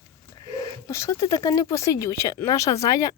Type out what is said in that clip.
Ну що ти така непосидюча? Наша зая.